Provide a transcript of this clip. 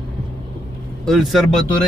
Îl sărbătoresc.